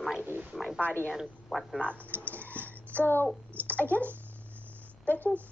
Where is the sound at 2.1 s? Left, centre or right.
Right.